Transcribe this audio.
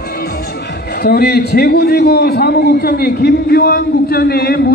자, 우리 제구지구 사무국장님 김규환 국장님.